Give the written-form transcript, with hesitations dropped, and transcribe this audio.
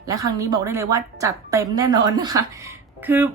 และครั้งนี้บอกได้เลยว่าจัดเต็มแน่นอนนะคะ คือ